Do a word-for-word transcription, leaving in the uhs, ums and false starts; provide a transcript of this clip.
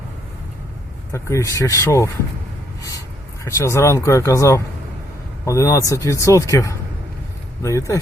Такий ще шов. Хоча зранку я казав одинадцять відсотків. Да і те.